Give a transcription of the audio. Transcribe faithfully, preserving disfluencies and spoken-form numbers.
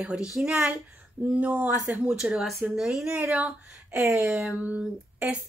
Es original, no haces mucha erogación de dinero, eh, es